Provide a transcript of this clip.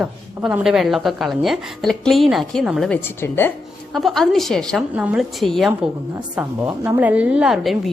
അപ്പോൾ നമ്മുടെ വെള്ളമൊക്കെ കളഞ്ഞ് നല്ല ക്ലീനാക്കി നമ്മൾ വെച്ചിട്ടുണ്ട്. അപ്പോൾ അതിനുശേഷം നമ്മൾ ചെയ്യാൻ പോകുന്ന സംഭവം, നമ്മളെല്ലാവരുടെയും